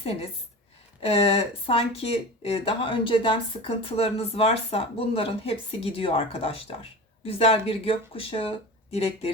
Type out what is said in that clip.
Sanki daha önceden sıkıntılarınız varsa bunların hepsi gidiyor arkadaşlar. Güzel bir gökkuşağı dilekleri.